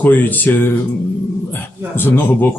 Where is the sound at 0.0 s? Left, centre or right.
Left.